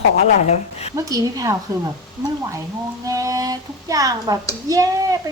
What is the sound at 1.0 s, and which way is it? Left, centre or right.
Speech, centre.